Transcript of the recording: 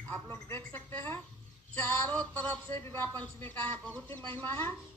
आप लोग देख सकते हैं चारों तरफ से विवाह पंचमी का है बहुत ही महिमा है।